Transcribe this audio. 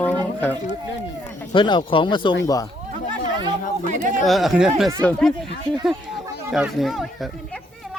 ครับ เพิ่นเอาของมาส่งบ่ เออเอาเงินมาส่ง ครับนี่ครับ